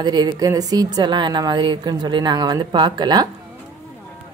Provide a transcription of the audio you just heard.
மாதிரி இருக்குது, இந்த சீட்ஸ் எல்லாம் என்ன மாதிரி இருக்குன்னு சொல்லி நாங்கள் வந்து பார்க்கலாம்.